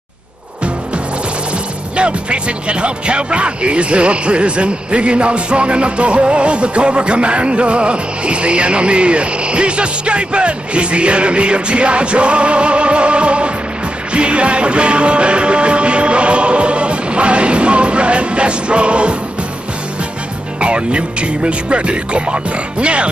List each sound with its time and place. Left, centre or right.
2.0 s speech: right
14.1 s music: right
20.6 s speech: right